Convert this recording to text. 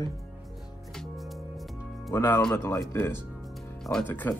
Well, not on nothing like this. I like to cut